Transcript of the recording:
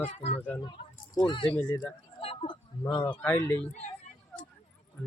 મસ્ત મજાનું ફૂલ જમી લીધા, માવા ખાઈ લઈ.